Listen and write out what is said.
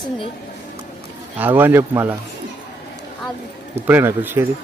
ఆగు అని చెప్పు మళ్ళా. ఇప్పుడేనా పిలిచేది?